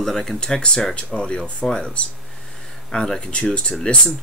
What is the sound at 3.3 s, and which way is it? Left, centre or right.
Speech, left.